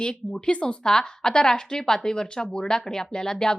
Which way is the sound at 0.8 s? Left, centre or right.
Left.